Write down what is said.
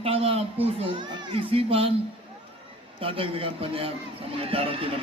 Tama ang puso at isipan, dadagdagan pa niya sa mga darating na.